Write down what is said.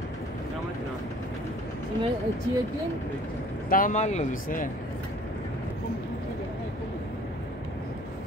چی یودپی؟ تنگما لہ دوسے۔